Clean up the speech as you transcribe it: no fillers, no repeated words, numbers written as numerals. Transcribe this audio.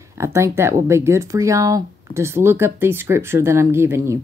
I think that will be good for y'all. Just look up these scripture that I'm giving you.